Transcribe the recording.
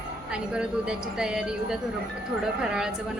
आणि परत उद्याची तयारी, उद्या थोडं थोडं फराळाचं.